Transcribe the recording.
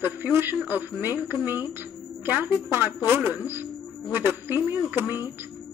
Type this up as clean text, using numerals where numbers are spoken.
The fusion of male gamete carried by pollens with a female gamete.